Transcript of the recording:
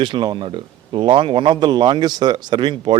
పొజిషన్లో ఉన్నాడు. One of the longest serving.